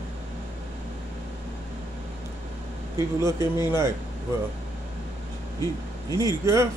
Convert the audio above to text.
People look at me like, well, you need a girlfriend.